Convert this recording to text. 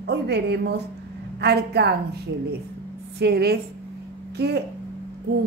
Hoy veremos arcángeles, seres que